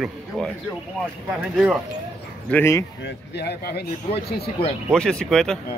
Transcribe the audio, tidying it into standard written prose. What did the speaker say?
Tem um bezerro bom aqui pra vender, ó. Bezerrinho. É, esse bezerro aí é pra vender por 850. 850? É.